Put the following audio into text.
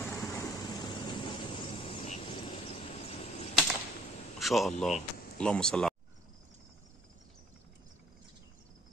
ما شاء الله، اللهم صل.